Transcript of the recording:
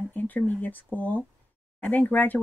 Intermediate School and then graduated.